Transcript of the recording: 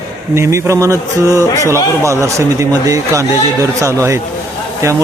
नेहमीप्रमाणेच सोलापूर बाजार समितीमध्ये कांद्याचे दर चालू आहेत. त्यामुळे.